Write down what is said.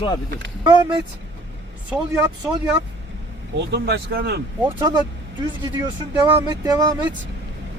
Dur abi dur. Devam et. Sol yap, sol yap. Oldum başkanım. Ortada düz gidiyorsun. Devam et, devam et.